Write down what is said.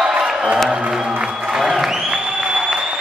Brandon Chan.